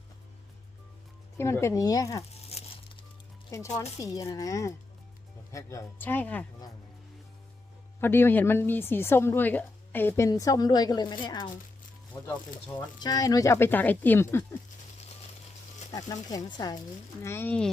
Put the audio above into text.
ที่มันเป็นอย่างนี้ยค่ะ เป็นช้อนสีอะนะ แพ็คใหญ่ ใช่ค่ะ ข้างล่าง พอดีมาเห็นมันมีสีส้มด้วยก็ไอเป็นส้มด้วยก็เลยไม่ได้เอา เขาจะเอาเป็นช้อน ใช่หนูจะเอาไปตักไอติม ตักน้ำแข็งใสนี่